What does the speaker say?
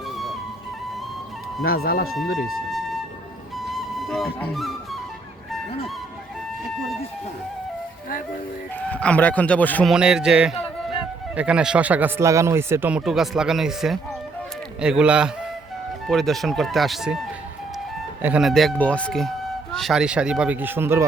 না, জ্বালা সুন্দর হয়েছে। আমরা এখন যাব সুমনের যে এখানে শশা গাছ লাগানো হয়েছে, টমেটো গাছ লাগানো হয়েছে, এগুলা পরিদর্শন করতে আসছি। এখানে দেখবো আজকে সারি সারিভাবে কি সুন্দর।